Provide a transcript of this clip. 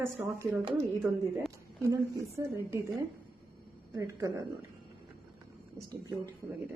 Stock ಇರೋದು ಇದೊಂದಿದೆ. ಇನ್ನೊಂದು piece red ಇದೆ. ರೆಡ್ ಕಲರ್ ನೋಡಿ, ಎಷ್ಟು ಬ್ಯೂಟಿಫುಲ್ ಆಗಿದೆ.